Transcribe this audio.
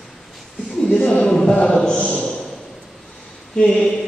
E quindi noi abbiamo il paradosso che